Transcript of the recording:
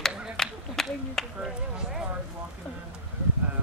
First cars walking in.